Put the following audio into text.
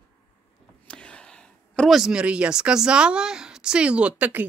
Розміри я сказала. Цей лот такий.